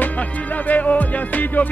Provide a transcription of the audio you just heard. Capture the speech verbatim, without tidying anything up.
Así la veo y así yo.